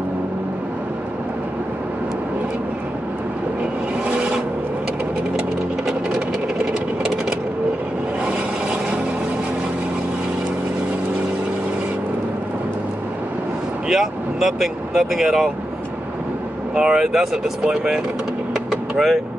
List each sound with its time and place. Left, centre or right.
4.1 s vehicle: right
5.9 s sewing machine: centre
8.3 s vehicle: centre
13.8 s vehicle: centre
16.7 s speech: centre
18.7 s vehicle: centre